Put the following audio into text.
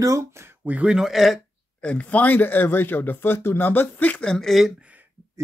We're going to add and find the average of the first two numbers, 6 and 8.